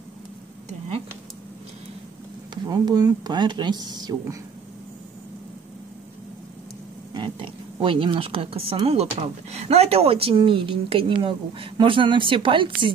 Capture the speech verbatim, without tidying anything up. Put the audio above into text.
Так. Пробуем поросю. Вот так. Ой, немножко косанула, правда. Но это очень миленько, не могу. Можно на все пальцы.